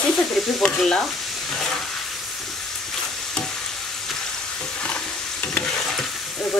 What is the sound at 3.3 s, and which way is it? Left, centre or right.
Stir, centre.